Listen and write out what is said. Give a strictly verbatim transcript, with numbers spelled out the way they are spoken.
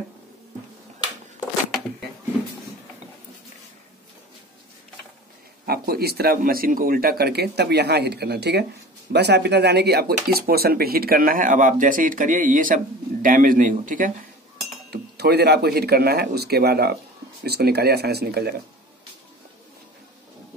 आपको इस तरह मशीन को उल्टा करके तब यहाँ हिट करना, ठीक है। बस आप इतना जाने कि आपको इस पोर्शन पे हिट करना है। अब आप जैसे हिट करिए ये सब डैमेज नहीं हो, ठीक है। तो थोड़ी देर आपको हिट करना है, उसके बाद आप इसको निकालिए, आसानी से निकल जाएगा।